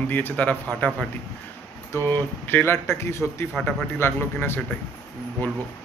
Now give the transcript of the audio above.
দিয়েছে তারা ফাটাফাটি। তো ট্রেলারটা কি সত্যি ফাটাফাটি লাগলো কিনা সেটাই বলবো।